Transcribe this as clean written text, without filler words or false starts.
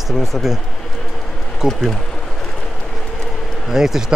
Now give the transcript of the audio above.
To bym sobie kupił. A nie chcę się tam.